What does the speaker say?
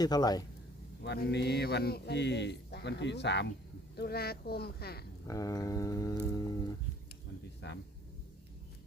ที่เท่าไหร่ วันนี้วันที่ 3 ตุลาคมค่ะ วันที่ 3